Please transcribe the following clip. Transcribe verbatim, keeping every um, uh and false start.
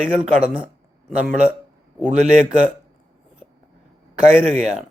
കടന്ന് നമ്മൾ ഉള്ളിലേക്ക് കയറുകയാണ്.